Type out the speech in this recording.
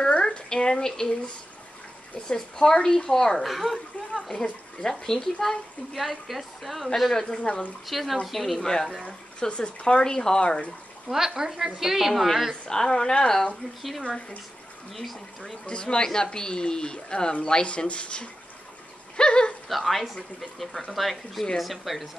Shirt, and it says party hard. Oh, yeah. And his, is that Pinkie Pie? Yeah, I guess so. I don't know, it doesn't have a She has no cutie mark though. So it says party hard. What? Where's her cutie mark? I don't know. Her cutie mark is usually 3 balloons. This might not be licensed. The eyes look a bit different, but it could just be a simpler design.